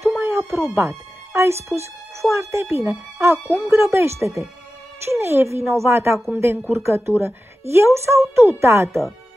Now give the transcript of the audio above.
Tu m-ai aprobat, ai spus foarte bine, acum grăbește-te. Cine e vinovat acum de încurcătură? Eu sau tu, tată?